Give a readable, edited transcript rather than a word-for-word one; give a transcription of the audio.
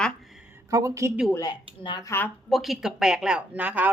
เขาก็คิดอยู่แหละนะคะว่าคิดกับแปลกแล้วนะคะ